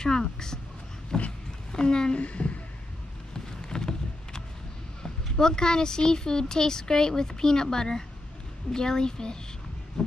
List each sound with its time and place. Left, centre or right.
0.0 s a woman's voice: centre
2.1 s a sound: left
3.3 s vehicle: centre
5.0 s speech: centre